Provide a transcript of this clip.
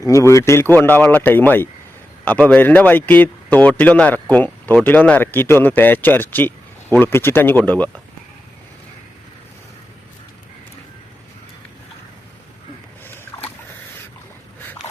ഇനി വീട്ടിലേക്ക് കൊണ്ടാവാനുള്ള ടൈമായി. അപ്പോൾ വരുന്ന വഴിക്ക് തോട്ടിലൊന്ന് ഇറക്കും. തോട്ടിലൊന്ന് ഇറക്കിയിട്ട് ഒന്ന് തേച്ചരച്ച് കുളിപ്പിച്ചിട്ട് അഞ്ഞ് കൊണ്ടുപോവുക.